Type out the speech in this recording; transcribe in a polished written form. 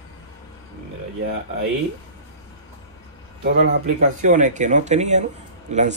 Mira, ya ahí todas las aplicaciones que no tenían, la han